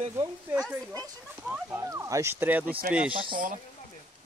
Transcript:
Pegou um peixe aí, ó. A estreia dos peixes.